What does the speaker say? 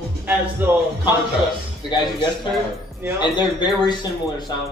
As the Contrast. The guys you just heard. Yeah. And they're very similar sound.